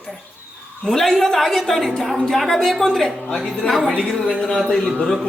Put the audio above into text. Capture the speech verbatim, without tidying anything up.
ಮೂಲ ಇರೋದು ಹಾಗೆ ತಾನೆ. ಜಾ ಒಂದು ಜಾಗ ಬೇಕು ಅಂದರೆ. ಹಾಗಿದ್ರೆ ಬಿಳಿಗಿರಿ ರಂಗನಾಥ ಇಲ್ಲಿ ಬರೋಕು.